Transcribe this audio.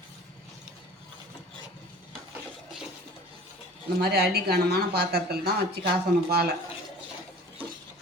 இந்த மாதிரி அடி கனமான பாத்திரத்தில் தான் வச்சு காசணும் பாலை.